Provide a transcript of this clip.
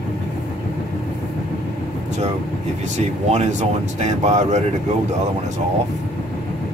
So if you see one is on standby, ready to go, the other one is off.